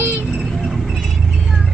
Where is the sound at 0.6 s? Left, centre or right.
Centre.